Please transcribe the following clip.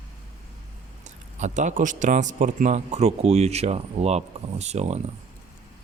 А також транспортна крокуюча лапка. Ось вона.